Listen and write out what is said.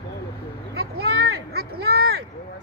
Look why! Look why!